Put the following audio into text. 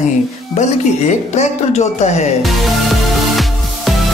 नहीं बल्कि एक ट्रैक्टर जोता है।